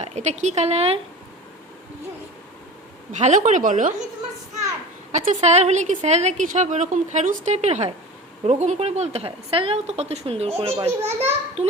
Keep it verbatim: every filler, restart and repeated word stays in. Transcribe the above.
এটা কি কালার? ভালো করে বলো। আমি তোমার স্যার। আচ্ছা, স্যার হলে কি স্যাররা কি সব এরকম খারুস টাইপের হয়? ওরকম করে বলতে হয়? স্যাররাও তো কত সুন্দর করে বলে। কি বলো? তুমি।